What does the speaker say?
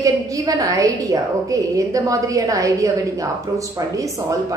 Can give an idea, okay? எந்த மாதிரியான ஐடியாவை நீங்க அப்ரோச் பண்ணி சால்வ்.